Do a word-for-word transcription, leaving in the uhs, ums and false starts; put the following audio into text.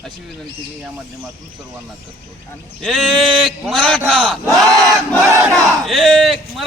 अशी विनंती मी या माध्यमातून सर्वांना करतो. एक मराठा, एक.